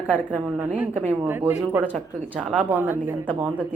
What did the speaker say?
కార్యక్రమంలోనే ఇంకా మేము భోజనం కూడా చక్కగా చాలా బాగుందండి, ఎంత బాగుందో.